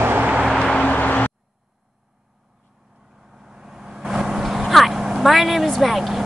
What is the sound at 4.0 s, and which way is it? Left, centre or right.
Vehicle, centre.